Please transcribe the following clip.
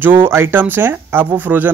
जो आइटम्स हैं आप वो फ्रोज़न।